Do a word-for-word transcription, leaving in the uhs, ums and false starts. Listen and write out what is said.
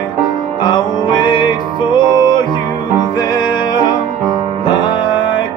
I will wait for you there, like.